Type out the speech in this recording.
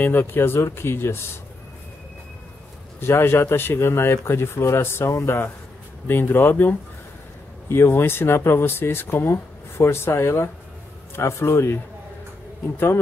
Vendo aqui as orquídeas. Já já tá chegando a época de floração da Dendrobium e eu vou ensinar para vocês como forçar ela a florir. Então,